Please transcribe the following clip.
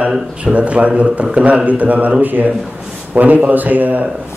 Sudah terlanjur terkenal di tengah manusia. Wah, ini kalau saya